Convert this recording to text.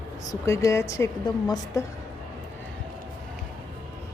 સુકાઈ ગયા છે એકદમ મસ્ત.